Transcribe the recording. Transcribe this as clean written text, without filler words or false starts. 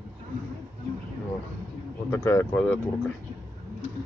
Вот такая клавиатурка.